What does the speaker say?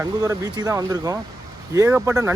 சங்குதுறை பீச்சுக்கு தான் வந்திருக்கோம். ஏகப்பட்ட